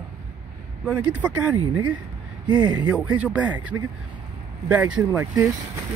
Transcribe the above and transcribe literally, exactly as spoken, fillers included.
Like, get the fuck out of here, nigga. Yeah, yo, here's your bags, nigga. Bags hit him like this.